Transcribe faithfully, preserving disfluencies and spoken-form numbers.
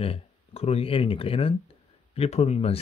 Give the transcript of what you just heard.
네, chronic N이니까 N은 일 퍼센트 미만.